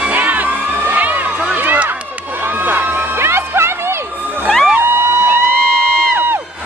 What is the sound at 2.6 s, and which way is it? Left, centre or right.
Music, right.